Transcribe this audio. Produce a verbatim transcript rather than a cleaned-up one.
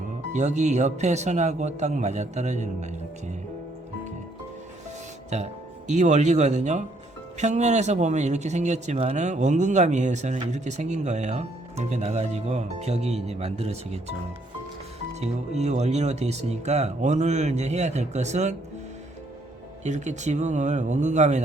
여기 옆에 선하고 딱 맞아 떨어지는 거예요. 이렇게 이렇게. 자, 이 원리거든요. 평면에서 보면 이렇게 생겼지만은 원근감에 의해서는 이렇게 생긴 거예요. 이렇게 나가지고 벽이 이제 만들어지겠죠. 지금 이 원리로 되어 있으니까 오늘 이제 해야 될 것은 이렇게 지붕을 원근감에.